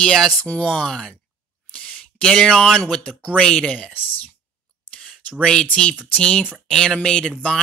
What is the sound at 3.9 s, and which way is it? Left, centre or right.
Speech, left.